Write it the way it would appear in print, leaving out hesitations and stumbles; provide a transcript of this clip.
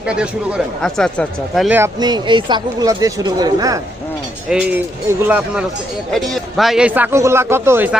দিয়ে শুরু করেন। আচ্ছা আচ্ছা আচ্ছা, তাহলে আপনি এই চাকুগুলা দিয়ে শুরু করেন। হ্যাঁ, এইগুলা আপনার হচ্ছে ভাই, এই চাকুগুলা কত? এই?